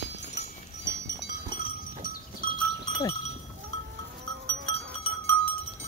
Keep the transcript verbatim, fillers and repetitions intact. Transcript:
Hey.